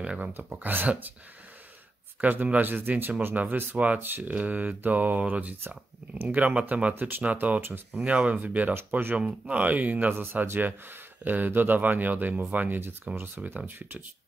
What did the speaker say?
Jak wam to pokazać. W każdym razie zdjęcie można wysłać do rodzica. Gra matematyczna, to o czym wspomniałem, wybierasz poziom, no i na zasadzie dodawanie, odejmowanie, dziecko może sobie tam ćwiczyć.